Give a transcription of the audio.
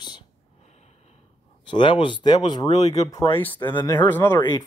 So that was really good priced. And then here's another 8.